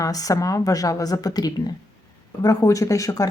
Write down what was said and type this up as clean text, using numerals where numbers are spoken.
Сама вважала за потрібне. Враховуючи те, що карта